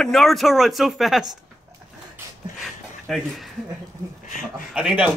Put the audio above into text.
Naruto run so fast. Thank you. I think that.